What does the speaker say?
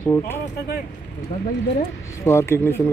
Spark ignition.